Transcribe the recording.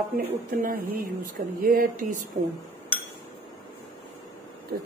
आपने उतना ही यूज़ करना। ये है टीस्पून। तो।